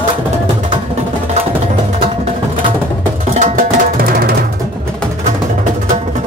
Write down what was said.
(no speech)